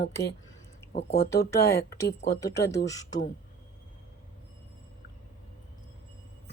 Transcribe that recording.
ওকে, ও কতটা অ্যাক্টিভ, কতটা দুষ্টু।